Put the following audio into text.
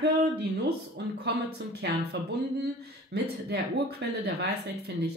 Die Nuss und komme zum Kern. Verbunden mit der Urquelle der Weisheit finde ich.